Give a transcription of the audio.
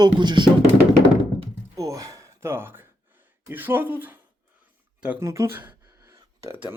Чи що? О, так. І що тут? Так, ну тут. Та, темно.